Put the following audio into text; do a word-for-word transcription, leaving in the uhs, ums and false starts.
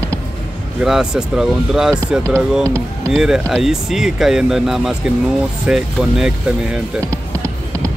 Gracias, dragón, gracias, dragón. Mire, ahí sigue cayendo, nada más que no se conecta, mi gente.